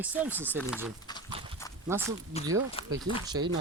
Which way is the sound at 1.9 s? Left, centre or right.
Centre.